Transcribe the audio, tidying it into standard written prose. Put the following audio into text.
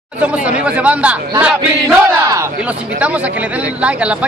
Somos amigos de banda La Pirinola. Y los invitamos a que le den like a la página.